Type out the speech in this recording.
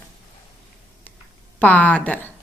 ಪಾದ.